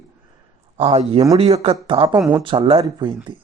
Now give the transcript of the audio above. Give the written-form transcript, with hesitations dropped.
ఆ యముడి యొక్క తాపము చల్లారిపోయింది.